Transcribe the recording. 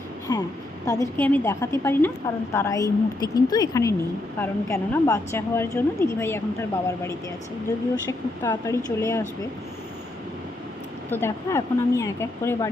হ্যাঁ, তাদেরকে আমি দেখাতে পারি না, কারণ তারা এই মুহূর্তে কিন্তু এখানে নেই। কারণ কেননা বাচ্চা হওয়ার জন্য দিদিভাই এখন তার বাবার বাড়িতে আছে, যদিও সে খুব তাড়াতাড়ি চলে আসবে। তো দেখো, এখন আমি এক এক করে বাড়ি।